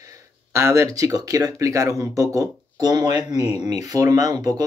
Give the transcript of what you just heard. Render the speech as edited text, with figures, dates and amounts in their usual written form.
A ver, chicos, quiero explicaros un poco cómo es mi forma un poco.